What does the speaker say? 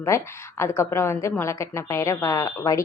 அதுக்கப்புறம் வந்து முளைக்கட்டின பயிரை.